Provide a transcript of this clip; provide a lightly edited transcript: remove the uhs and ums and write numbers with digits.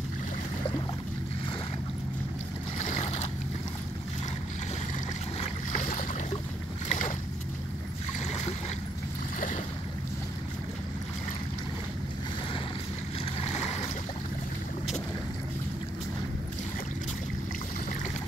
(no speech)